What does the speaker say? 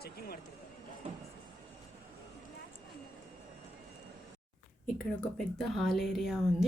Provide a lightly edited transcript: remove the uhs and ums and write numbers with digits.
ఇక్కడ ఒక పెద్ద హాల్ ఏరియా ఉంది.